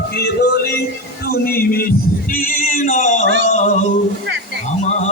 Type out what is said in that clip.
বলি তুমি মিষ্টি নও আমার।